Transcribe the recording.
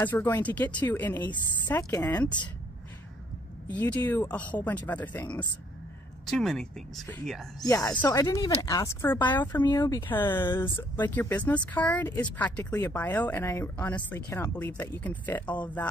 As we're going to get to in a second, you do a whole bunch of other things. Too many things, but yes. Yeah, so I didn't even ask for a bio from you because like your business card is practically a bio, and I honestly cannot believe that you can fit all of that.